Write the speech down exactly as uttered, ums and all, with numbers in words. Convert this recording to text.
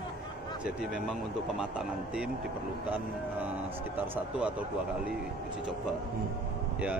Jadi memang untuk pematangan tim diperlukan uh, sekitar satu atau dua kali uji coba. Hmm. Ya.